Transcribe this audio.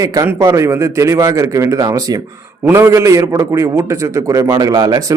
கண் பார்வை வந்து தெளிவாக இருக்க வேண்டியது அவசியம். உணவுகளில் ஏற்படக்கூடிய ஊட்டச்சத்து குறைபாடுகளால் சில